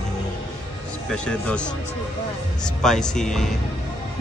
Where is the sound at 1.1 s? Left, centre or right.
Centre.